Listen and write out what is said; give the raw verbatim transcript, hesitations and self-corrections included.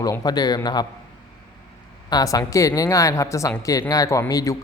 หลวงพ่อเดิมนะครับ อ่าสังเกตง่ายๆนะครับ จะสังเกตง่ายกว่ามีดยุค